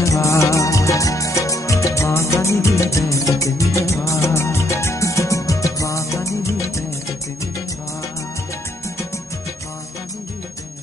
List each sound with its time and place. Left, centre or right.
0.0 s music: left